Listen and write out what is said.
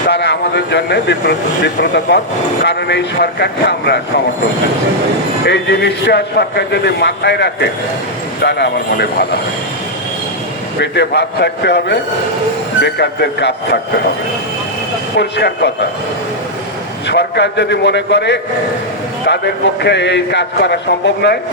তারা আমাদের জন্য বিব্রতকর, কারণ এই সরকারকে আমরা সমর্থন দিচ্ছি। এই জিনিসটা সরকার যদি মাথায় রাখে তাহলে আমার মনে ভালো হয়। পেটে ভাত থাকতে হবে, বেকারদের কাজ থাকতে হবে, পরিষ্কার কথা। সরকার যদি মনে করে তাদের পক্ষে এই কাজ করা সম্ভব নয়।